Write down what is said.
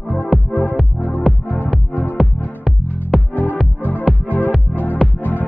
(no speech)